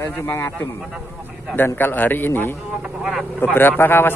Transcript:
Cuma ngadem. Dan kalau hari ini beberapa kawasan.